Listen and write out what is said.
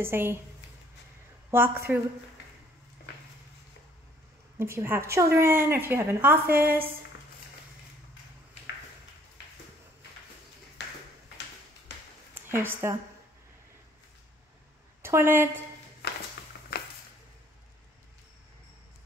Is a walkthrough if you have children, or if you have an office. Here's the toilet.